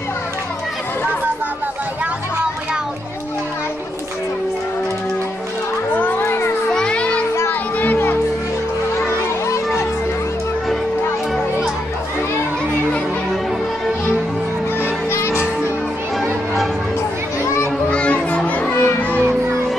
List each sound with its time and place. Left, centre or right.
5.9 s music: left
6.7 s children playing: centre
7.8 s music: left
15.0 s music: left
17.8 s children playing: left
18.7 s music: left